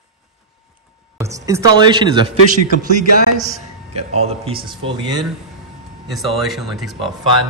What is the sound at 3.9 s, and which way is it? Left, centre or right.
Speech, right.